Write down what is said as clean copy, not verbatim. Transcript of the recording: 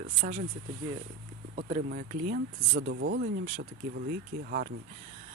Саджанці тоді отримує клієнт з задоволенням, що такі великі, гарні.